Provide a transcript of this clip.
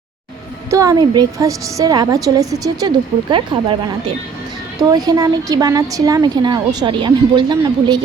তো আমি ব্রেকফাস্টের আবার চলে এসেছি হচ্ছে দুপুরকার খাবার বানাতে। তো এখানে আমি কি বানাচ্ছিলাম এখানে, ও সরি আমি বললাম না, ভুলে।